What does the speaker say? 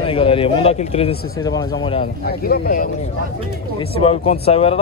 Aí, galerinha, vamos dar aquele 360 pra nós dar uma olhada. Esse bagulho quando saiu era